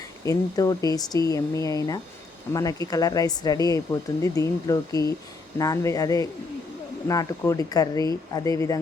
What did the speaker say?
ఎంతో tasty Emmy అయిన మనకి colour rice ready అయిపోతుంది. దీంట్లోకి నాన్ వెజ్ అదే నాటుకోడి కర్రీ, అదేవిధంగా.